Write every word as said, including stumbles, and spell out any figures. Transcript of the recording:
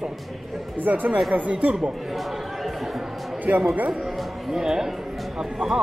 I zobaczymy, jaka z niej turbo. Czy ja mogę? Nie. A, aha.